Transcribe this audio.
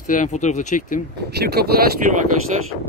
Yani fotoğrafı da çektim. Şimdi kapıları aç diyorum arkadaşlar.